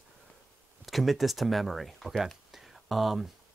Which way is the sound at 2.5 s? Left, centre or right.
Centre.